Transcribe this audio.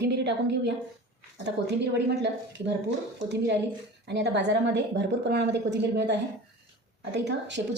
कोथिंबीर टाकून घेऊया. आता कोथिंबीर वडी म्हटलं की भरपूर कोथिंबीर आली आणि आता बाजारामध्ये भरपूर प्रमाणामध्ये कोथिंबीर मिळत आहे. आता इथं शेपूची.